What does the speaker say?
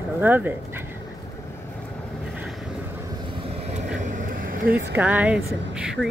I love it. Blue skies and trees.